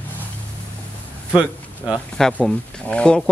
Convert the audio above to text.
ฝึกเหรอ ครับผม